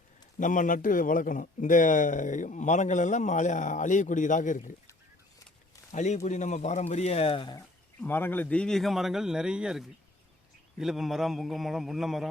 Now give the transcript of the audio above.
நம்ம நட்டு வளர்க்கணும். இந்த மரங்கள் எல்லாம் அழியக்கூடியதாக இருக்குது. அழியக்கூடிய நம்ம பாரம்பரிய மரங்கள், தெய்வீக மரங்கள் நிறைய இருக்குது. இலுப்ப மரம், புங்க மரம், புன்னை மரம்.